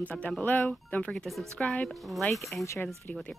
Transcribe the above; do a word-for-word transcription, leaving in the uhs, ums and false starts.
Up down below. Don't forget to subscribe, like, and share this video with your